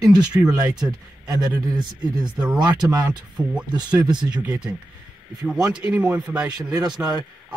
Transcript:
industry related and that it is the right amount for what the services you're getting. If you want any more information, let us know.